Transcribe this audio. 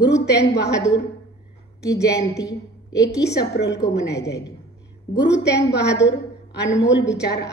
गुरु तेग बहादुर की जयंती 21 अप्रैल को मनाई जाएगी। गुरु तेग बहादुर अनमोल विचार।